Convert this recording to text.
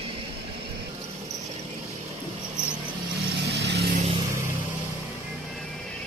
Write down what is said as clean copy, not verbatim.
(no speech)